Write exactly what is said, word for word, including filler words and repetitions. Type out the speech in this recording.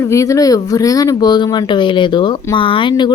వీధిలో ఎవ్వరే కానీ భోగి మంట వేయలేదు. మా ఆయన్ని.